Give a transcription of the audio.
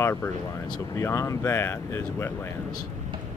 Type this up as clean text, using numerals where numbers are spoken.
Property line. So beyond that is wetlands.